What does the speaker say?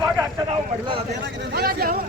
ಅಷ್ಟೇ ನಾವು.